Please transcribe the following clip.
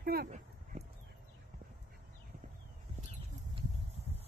Come on.